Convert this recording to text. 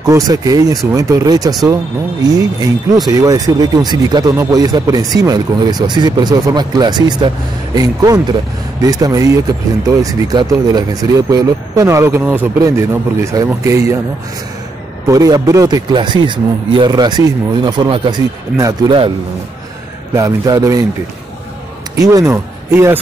Cosa que ella en su momento rechazó, ¿no? E incluso llegó a decir de que un sindicato no podía estar por encima del Congreso. Así se expresó de forma clasista en contra de esta medida que presentó el sindicato de la Defensoría del Pueblo. Bueno, algo que no nos sorprende, ¿no? Porque sabemos que ella, ¿no?, por ella brota el clasismo y el racismo de una forma casi natural, ¿no? Lamentablemente. Y bueno, ella